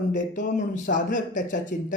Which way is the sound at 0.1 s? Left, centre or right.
Left.